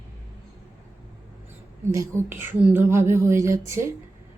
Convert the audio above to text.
দেখো কি সুন্দরভাবে হয়ে যাচ্ছে।